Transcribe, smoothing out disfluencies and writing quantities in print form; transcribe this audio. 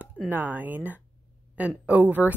9 and over